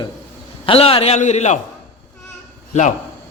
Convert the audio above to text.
હાલો, અરે હાલો, લાવ લાવ.